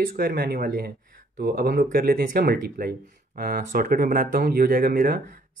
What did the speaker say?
Square में आने वाले हैं। तो अब हम लोग कर लेते हैं इसका मल्टीप्लाई। शॉर्टकट में बनाता हूँ, ये हो जाएगा मेरा।